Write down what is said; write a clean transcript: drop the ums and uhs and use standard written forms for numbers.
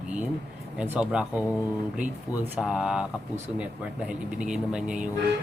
And sobra akong grateful sa Kapuso Network dahil ibinigay naman niya yung